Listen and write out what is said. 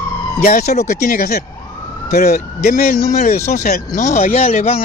Ya eso es lo que tiene que hacer. Pero deme el número de social. No, allá le van.